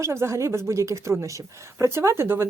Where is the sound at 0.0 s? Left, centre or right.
Right.